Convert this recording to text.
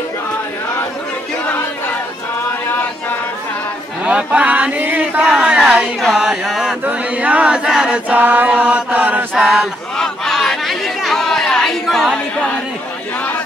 पानी त आइगयो 2074 साल।